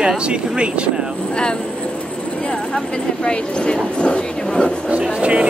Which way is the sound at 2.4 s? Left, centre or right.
Centre.